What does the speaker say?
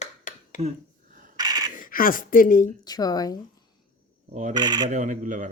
হাসতে নেই। 6। ওর একবারে অনেকগুলো।